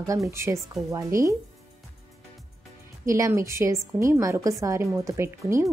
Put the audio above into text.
Mix చేసుకోవాలి. ఇలా mix చేసుకుని మరొకసారి మూత పెట్టుకుని.